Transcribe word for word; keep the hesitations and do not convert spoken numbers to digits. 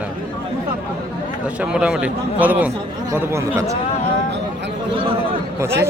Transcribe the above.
দর্শক, মোটামুটি কত পর্যন্ত কত পর্যন্ত পাচ্ছে? পঁচিশ।